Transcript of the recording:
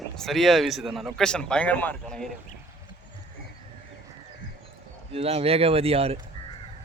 சரியாக வீசுது. ஆனால் லொக்கேஷன் பயங்கரமாக இருக்கு. ஆனால் ஏரியா இதுதான் வேகவதி ஆறு.